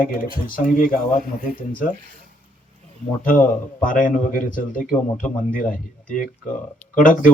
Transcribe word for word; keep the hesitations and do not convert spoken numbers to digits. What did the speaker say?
गेले. फुलसांगवी गावात मध्ये त्यांचं मोठं पारायण वगैरे चालतं किंवा मोठं मंदिर आहे. ते एक कडक देव.